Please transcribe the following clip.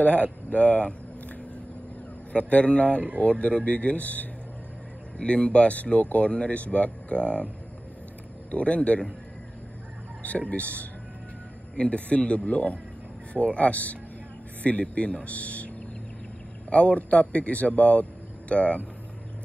Lahat, the Fraternal Order of Eagles, Limbas Law Corner is back to render service in the field of law for us Filipinos. Our topic is about